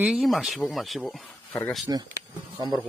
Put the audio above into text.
मासेबाव मासेबाव खारगासिनो। नाम्बार।